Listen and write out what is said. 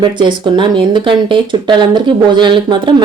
చేసుకున్నాం. ఎందుకంటే చుట్టాలందరికీ భోజనాలకు మాత్రం.